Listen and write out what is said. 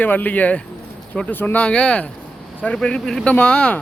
வரலையே சொல்லிட்டு சொன்னாங்க. சரி இருக்கட்டுமா.